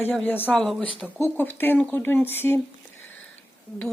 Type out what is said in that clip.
Я в'язала ось таку кофтинку доньці.